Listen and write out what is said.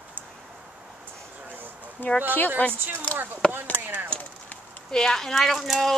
Is there any more? You're a cute one. There's two more, but one ran out. Yeah, and I don't know.